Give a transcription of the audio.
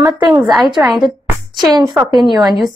Things I trying to change fucking you and you.